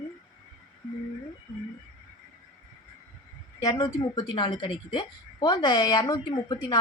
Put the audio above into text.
3 1 234 கிடைக்குது. இப்போது இந்த 234.